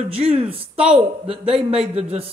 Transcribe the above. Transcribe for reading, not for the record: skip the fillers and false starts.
Jews thought that they made the